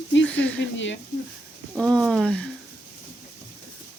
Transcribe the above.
Місце звільні. Ой.